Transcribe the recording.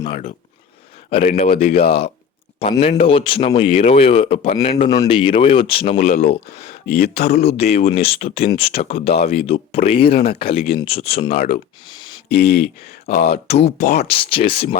రెండవదిగా 12వ వచనము 12 నుండి 20 వచనములలో ఇతరులు దేవుని స్తుతించుటకు దావీదు ప్రేరణ కలిగించుచున్నాడు. ఈ 2 పార్ట్స్ చేసి.